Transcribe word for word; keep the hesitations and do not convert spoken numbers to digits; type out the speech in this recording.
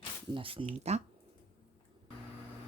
놨습니다.